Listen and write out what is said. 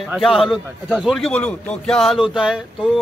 क्या हाल होता, अच्छा जोर की बोलूँ तो क्या हाल होता है। तो।